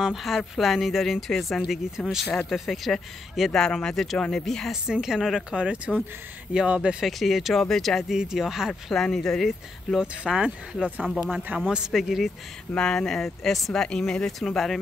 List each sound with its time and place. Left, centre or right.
0.0 s speech: centre
5.2 s speech: centre
5.6 s speech: right
7.1 s speech: centre
8.1 s speech: centre
8.9 s speech: centre
9.9 s speech: centre
11.5 s speech: right
11.9 s speech: centre
12.7 s speech: centre
13.7 s speech: centre
14.5 s speech: centre